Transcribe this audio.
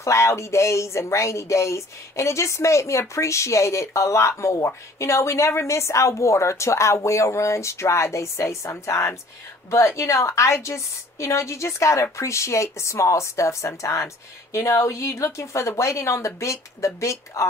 Cloudy days and rainy days, and it just made me appreciate it a lot more. You know, we never miss our water till our well runs dry, they say sometimes. But, you know, I just, you know, you just got to appreciate the small stuff sometimes. You know, you're looking for the waiting on the big